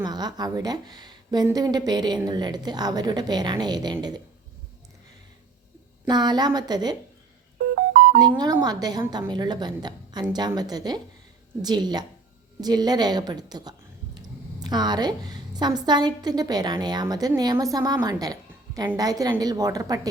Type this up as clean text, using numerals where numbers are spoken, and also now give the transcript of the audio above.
അവിടെ ബന്ധുവിന്റെ പേര് എന്നുള്ളിടത്ത് അവരുടെ പേരാണ് എഴുതേണ്ടത്. നാലാമത്തത് നിങ്ങളും അദ്ദേഹം തമ്മിലുള്ള ബന്ധം. അഞ്ചാമത്തത് ജില്ല രേഖപ്പെടുത്തുക. 6 സംസ്ഥാനത്തിന്റെ പേരാണ്. ഏഴാമത് നിയമസഭാ മണ്ഡലം. 2002 വോട്ടർ പട്ടിക.